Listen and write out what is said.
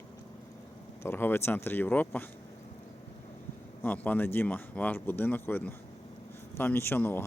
Торговий центр Європа. О, пане Діма, ваш будинок видно. Там нічого нового.